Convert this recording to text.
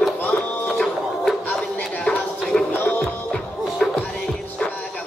Phone. I've been at the house taking over. I done hit the spot, got.